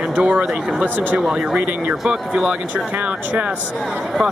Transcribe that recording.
Pandora that you can listen to while you're reading your book if you log into your account, chess,